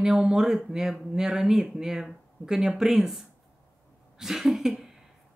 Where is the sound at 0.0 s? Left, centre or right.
Centre.